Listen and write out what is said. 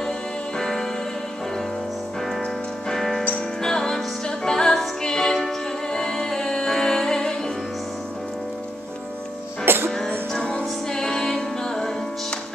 Now I'm just a basket case. I don't say much.